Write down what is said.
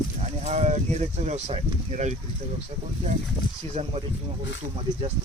आणि हा निरेचा व्यवसाय, निरा विक्रीचा व्यवसाय कोणत्या सीझनमध्ये किंवा ऋतूमध्ये जास्त?